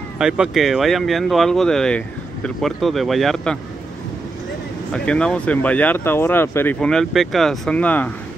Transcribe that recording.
Ahí para que vayan viendo algo del puerto de Vallarta. Aquí andamos en Vallarta ahora, Perifonel Pecas anda.